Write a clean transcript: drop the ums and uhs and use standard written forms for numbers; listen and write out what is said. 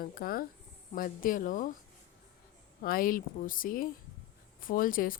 మధ్యలో ఆయిల్ పూసి ఫోల్డ్.